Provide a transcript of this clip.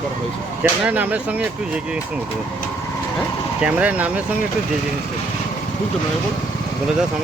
করা হয়েছে। ক্যামেরার নামের সঙ্গে একটু জিজ্ঞেস করতে। হ্যাঁ? ক্যামেরার নামের সঙ্গে একটু জিজ্ঞেস। বুঝতে পারলাম, বল। বলে দাও।